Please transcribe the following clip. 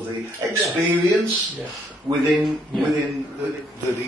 The experience within the.